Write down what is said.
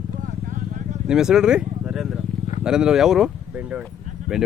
ನಿಮ್ಮ ಹೆಸರು ಹೇಳ್ರಿ? ನರೇಂದ್ರ. ನರೇಂದ್ರ ಅವ್ರು ಯಾವರು? ಬೆಂಡೋಣಿ. ಬೆಂಡೆ.